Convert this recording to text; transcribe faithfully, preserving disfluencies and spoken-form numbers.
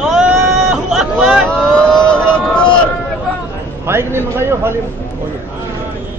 Mic नहीं मंगाइयो खाली।